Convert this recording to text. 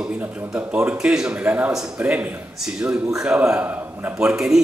Vino a preguntar por qué yo me ganaba ese premio, si yo dibujaba una porquería.